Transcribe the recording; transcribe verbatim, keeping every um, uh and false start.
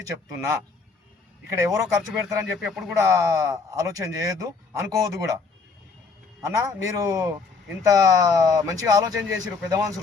చెప్తున్నా. ఇక్కడ ఎవరో ఖర్చు పెడతారని చెప్పి ఎప్పుడు కూడా ఆలోచన చేయొద్దు, అనుకోవద్దు కూడా. అన్న, మీరు ఇంత మంచిగా ఆలోచన చేసిరు పెద్ద మనుషులు.